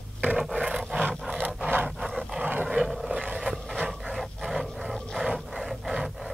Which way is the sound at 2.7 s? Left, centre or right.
Centre.